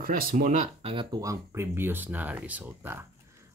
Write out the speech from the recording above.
Tres mo na ang atuang previous na resulta.